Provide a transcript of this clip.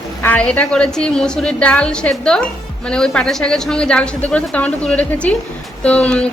আর এটা করেছি মুসুরির ডাল সেদ্ধ, মানে ওই পাটের শাকের সঙ্গে ডাল সেদ্ধ করেছে, টমেটো তুলে রেখেছি। তো।